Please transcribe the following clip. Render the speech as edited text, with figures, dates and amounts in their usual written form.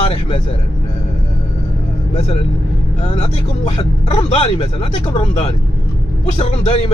مثلا نعطيكم واحد الرمضاني مثلا، نعطيكم الرمضاني. واش الرمضاني؟